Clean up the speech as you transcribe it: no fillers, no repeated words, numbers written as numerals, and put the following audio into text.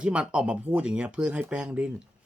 ที่มันออกมาพูดอย่างเงี้ยเพื่อให้แป้งดิ้น